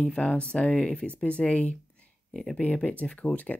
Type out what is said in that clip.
either, so if it's busy, it'll be a bit difficult to get.